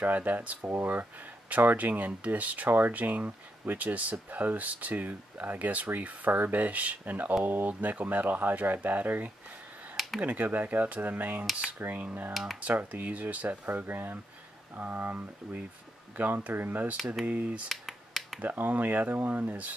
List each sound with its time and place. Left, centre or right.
0.0 s speech: right
0.7 s speech: right
13.7 s speech: right
17.6 s finger snapping: centre
18.4 s speech: right